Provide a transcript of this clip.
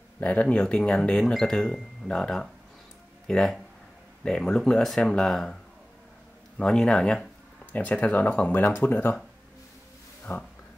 Đấy, rất nhiều tin nhắn đến rồi các thứ. Đó đó. Thì đây, để một lúc nữa xem là nó như nào nhé. Em sẽ theo dõi nó khoảng 15 phút nữa thôi. Đó.